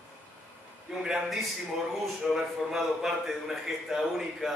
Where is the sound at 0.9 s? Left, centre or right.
Centre.